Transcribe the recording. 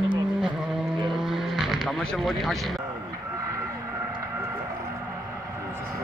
Tam ležel loni až.